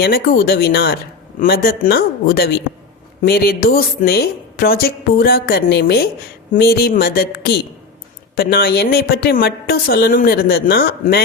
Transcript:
எனக்கு உதவினார். மதத்னா உதவி. மேரே தோஸ்த் நே ப்ராஜெக்ட் பூரா கர்னே மே மேரி மதத் கி. இப்போ நான் என்னை பற்றி மட்டும் சொல்லணும்னு இருந்ததுன்னா.